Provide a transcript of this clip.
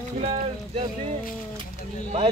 ଭାଇ।